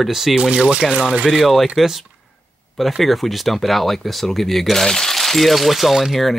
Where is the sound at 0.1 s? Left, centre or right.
Centre.